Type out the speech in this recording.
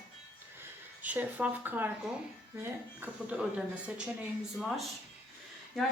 Şeffaf kargo ve kapıda ödeme seçeneğimiz var.